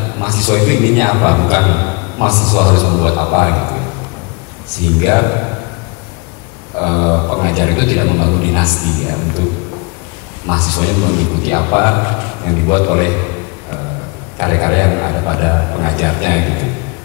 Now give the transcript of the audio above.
Mahasiswa itu inginnya apa, bukan mahasiswa harus membuat apa gitu ya. Sehingga pengajar itu tidak membangun dinasti ya, untuk mahasiswanya mengikuti apa yang dibuat oleh karya-karya yang ada pada pengajarnya gitu.